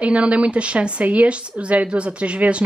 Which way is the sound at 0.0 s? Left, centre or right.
Right.